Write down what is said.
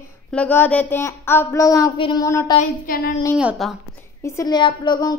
लगा देते हैं, आप लोगों का फिर मोनेटाइज चैनल नहीं होता। इसलिए आप लोगों।